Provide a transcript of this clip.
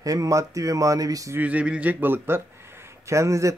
Hem maddi ve manevi sizi üzebilecek balıklar. Kendinize